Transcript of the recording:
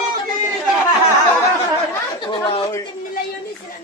Kamote team nila yun eh. Sila.